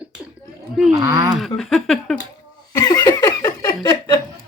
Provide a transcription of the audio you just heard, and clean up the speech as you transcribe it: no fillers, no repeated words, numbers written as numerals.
বাবা।